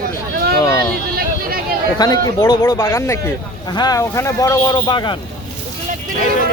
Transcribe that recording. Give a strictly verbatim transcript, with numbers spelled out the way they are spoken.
ও। ওখানে কি বড় বড় বাগান নাকি? হ্যাঁ, ওখানে বড় বড় বাগান।